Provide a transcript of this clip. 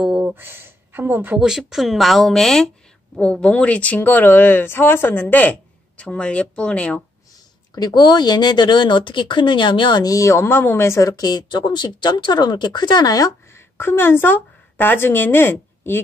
한번 보고 싶은 마음에 뭐 몽우리 진 거를 사왔었는데 정말 예쁘네요. 그리고 얘네들은 어떻게 크느냐면 이 엄마 몸에서 이렇게 조금씩 점처럼 이렇게 크잖아요. 크면서 나중에는